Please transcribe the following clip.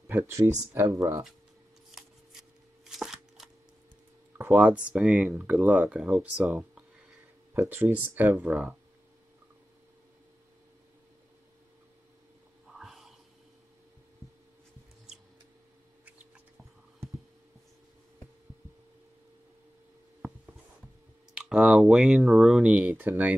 Patrice Evra. Quad Spain. Good luck. I hope so. Patrice Evra. Wayne Rooney to 99.